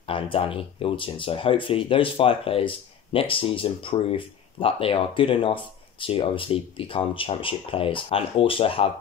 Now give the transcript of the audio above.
and Danny Hylton. So hopefully those five players next season prove that they are good enough to obviously become Championship players and also have